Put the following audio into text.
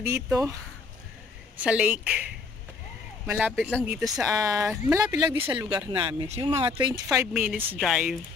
Dito sa lake. Malapit lang dito sa lugar namin. Yung mga 25 minutes drive.